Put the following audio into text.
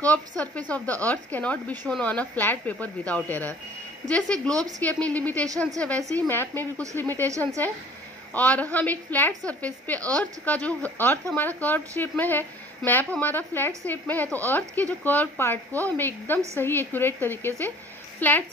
Curved surface of the earth cannot be shown on a flat paper without error. जैसे globes की अपनी limitations है, वैसे ही map में भी कुछ लिमिटेशंस हैं। और हम एक फ्लैट सरफेस पे अर्थ का जो अर्थ हमारा कर्व्ड शेप में है, मैप हमारा फ्लैट शेप में है, तो अर्थ के जो कर्व पार्ट को हम एकदम सही एक्यूरेट तरीके से फ्लैट।